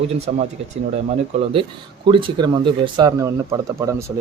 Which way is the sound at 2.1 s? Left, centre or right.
Right.